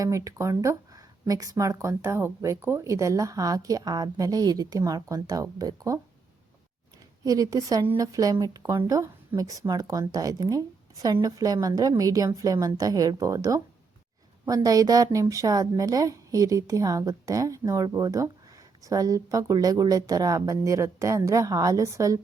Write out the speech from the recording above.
ಇಟ್ಕೊಂಡು ಮಿಕ್ಸ್ ಮಾಡ್ಕೊತಾ ಹೋಗಬೇಕು. ಇದೆಲ್ಲ ಹಾಕಿ ಆದಮೇಲೆ ಈ ರೀತಿ ಮಾಡ್ಕೊತಾ ಹೋಗಬೇಕು. ಈ ರೀತಿ ಸಣ್ಣ ಫ್ಲೇಮ್ ಇಟ್ಕೊಂಡು ಮಿಕ್ಸ್ ಮಾಡ್ಕೊತಾ ಇದ್ದೀನಿ. ಸಣ್ಣ ಫ್ಲೇಮ್ ಅಂದರೆ ಮೀಡಿಯಮ್ ಫ್ಲೇಮ್ ಅಂತ ಹೇಳ್ಬೋದು. ಒಂದು 5-6 ನಿಮಿಷ ಆದಮೇಲೆ ಈ ರೀತಿ ಆಗುತ್ತೆ, ನೋಡ್ಬೋದು. ಸ್ವಲ್ಪ ಗುಳ್ಳೆ ಗುಳ್ಳೆ ಥರ ಬಂದಿರುತ್ತೆ, ಅಂದರೆ ಹಾಲು ಸ್ವಲ್ಪ.